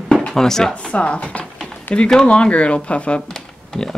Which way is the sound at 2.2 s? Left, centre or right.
Left.